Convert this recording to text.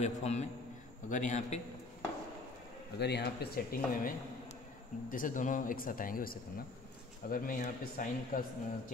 Waveform में। अगर यहाँ पे सेटिंग में मैं जैसे दोनों एक साथ आएंगे वैसे करना। अगर मैं यहाँ पे साइन का।